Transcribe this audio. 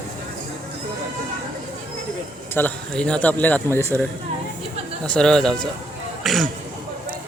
चला, हिनं आता आपल्या आतमध्ये सरळ सरळ जायचं.